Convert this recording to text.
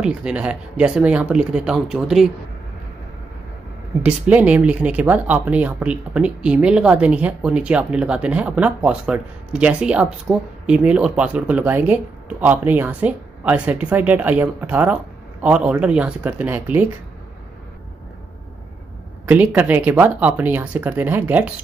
लिख देना है। जैसे मैं यहाँ पर लिख देता हूँ चौधरी। डिस्प्ले नेम लिखने के बाद आपने यहाँ पर अपनी ईमेल लगा देनी है और नीचे आपने लगा देना है अपना पासवर्ड। जैसे ही आप इसको ईमेल और पासवर्ड को लगाएंगे तो आपने यहाँ से I certified that I am 18 और ओल्डर यहाँ से कर देना है क्लिक। क्लिक करने के बाद आपने यहाँ से कर देना है गेट।